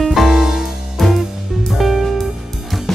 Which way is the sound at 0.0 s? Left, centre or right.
Centre.